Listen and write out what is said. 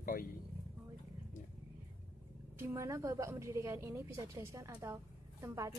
Koi. Oh, iya. Di mana Bapak mendirikan ini bisa dijelaskan atau tempatnya?